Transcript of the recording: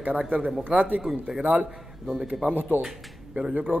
Carácter democrático, integral, donde quepamos todos. Pero yo creo